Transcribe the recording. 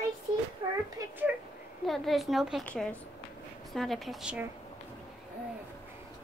I see her picture? No, there's no pictures. It's not a picture.